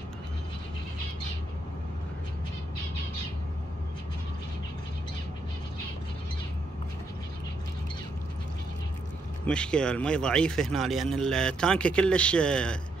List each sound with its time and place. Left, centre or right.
9.5 s speech: centre